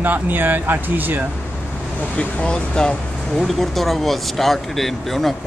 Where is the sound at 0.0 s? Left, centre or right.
Right.